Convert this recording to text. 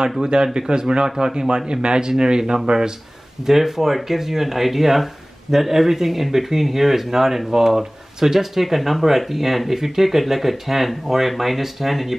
Do that because we're not talking about imaginary numbers. Therefore, it gives you an idea that everything in between here is not involved. So just take a number at the end. If you take it like a 10 or a minus 10 and you